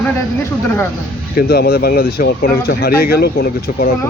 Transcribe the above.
জিনিস উদ্ধার হয়ে যায়। কিন্তু আমাদের বাংলাদেশে কোনো কিছু হারিয়ে গেলেও কোনো কিছু করার।